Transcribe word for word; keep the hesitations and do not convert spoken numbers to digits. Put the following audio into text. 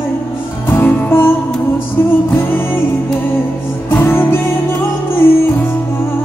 If I lose you, baby, there'll be no clear sky.